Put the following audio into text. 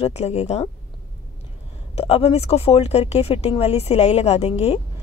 लगेगा। तो अब हम इसको फोल्ड करके फिटिंग वाली सिलाई लगा देंगे।